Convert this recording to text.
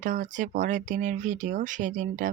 এটা হচ্ছে পরের দিনের ভিডিও। সেদিনটা।